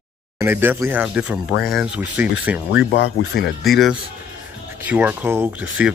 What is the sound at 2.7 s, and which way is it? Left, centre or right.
Speech, left.